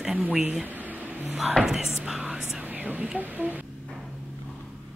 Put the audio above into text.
And we love this spa, so here we go.